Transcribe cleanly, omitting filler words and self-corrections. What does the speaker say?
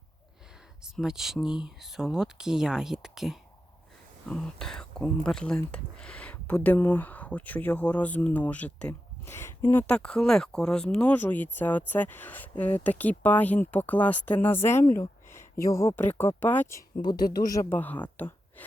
Смачні, солодкі ягідки. От, Кумберленд. Хочу його розмножити. Він отак легко розмножується. Оце такий пагін покласти на землю, його прикопати буде дуже багато.